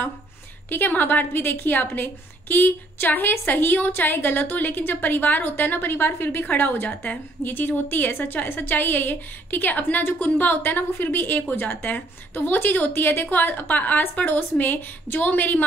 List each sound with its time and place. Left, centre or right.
0.7 s a woman's voice: left